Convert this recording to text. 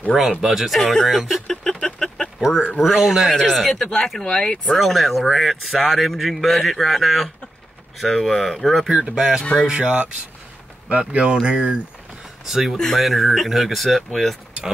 We're on a budget, sonograms. We're on that. We just get the black and whites. We're on that Lowrance side imaging budget right now. So we're up here at the Bass Pro Shops, about to go in here and see what the manager can hook us up with.